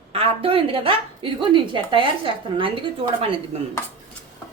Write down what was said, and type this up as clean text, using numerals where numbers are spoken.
అర్థమైంది కదా? ఇదిగో నేను తయారు చేస్తున్నాను, అందుకే చూడమనేది మిమ్మల్ని.